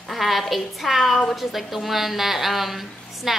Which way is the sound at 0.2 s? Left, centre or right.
Centre.